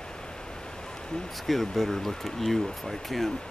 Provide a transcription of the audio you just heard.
Let's get a better look at you if I can.